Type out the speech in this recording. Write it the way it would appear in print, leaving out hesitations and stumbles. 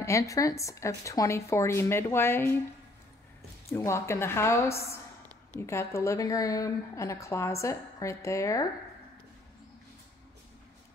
Entrance of 2040 Midway. You walk in the house, you got the living room and a closet right there.